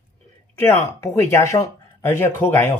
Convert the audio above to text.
这样不会夹生，而且口感又。